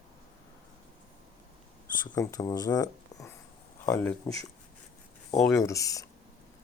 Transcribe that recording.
Sıkıntımızı halletmiş oluyoruz.